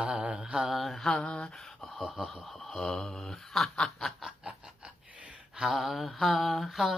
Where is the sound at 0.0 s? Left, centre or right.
Right.